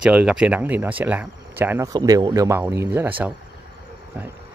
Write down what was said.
Trời gặp trời nắng thì nó sẽ lám, trái nó không đều đều màu, nhìn rất là xấu. Đấy.